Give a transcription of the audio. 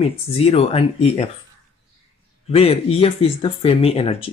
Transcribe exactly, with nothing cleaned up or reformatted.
Limits zero and E F, where E F is the Fermi energy.